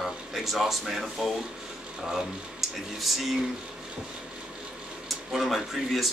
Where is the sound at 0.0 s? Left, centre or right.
Centre.